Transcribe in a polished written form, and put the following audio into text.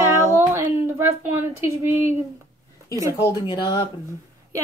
Foul, and the ref wanted TJP. He was like holding it up and.